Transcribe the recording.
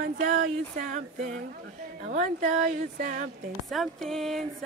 Want tell you something. I want to tell you something, something.